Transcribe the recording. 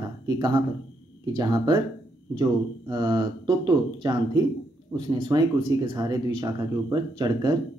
कि कहाँ पर, कि जहाँ पर जो तोत्तो चांद थी उसने स्वयं कुर्सी के सहारे द्विशाखा के ऊपर चढ़कर।